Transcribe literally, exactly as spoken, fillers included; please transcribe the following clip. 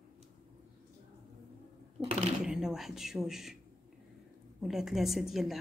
وكندير هنا واحد جوج ولا ثلاثة ديال.